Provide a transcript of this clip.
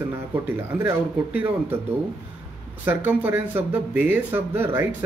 ಕೊಟ್ಟಿಲ್ಲ. ಅಂದರೆ ಅವ್ರು ಕೊಟ್ಟಿರೋವಂಥದ್ದು circumference of the base of the right.